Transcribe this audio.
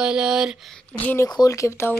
Colour जिन्हें खोल के बताऊं।